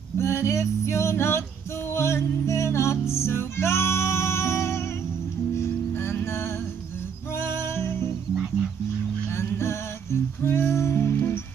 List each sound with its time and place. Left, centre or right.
0.2 s music: left
9.3 s music: left